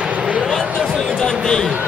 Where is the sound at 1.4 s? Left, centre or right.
Centre.